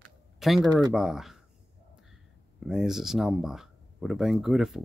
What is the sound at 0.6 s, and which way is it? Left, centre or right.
Speech, centre.